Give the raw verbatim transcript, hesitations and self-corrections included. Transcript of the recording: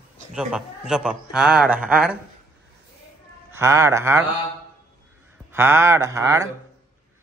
झोपा झोपा. हाड हाड हाड हाड हाड हाड.